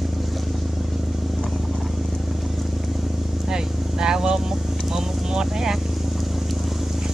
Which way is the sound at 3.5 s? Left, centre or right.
Right.